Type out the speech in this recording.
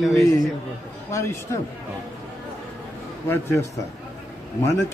వారి ఇష్టం, వారు చేస్తారు. మనకి.